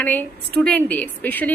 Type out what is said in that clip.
স্টুডেন্টদের স্পেশালি।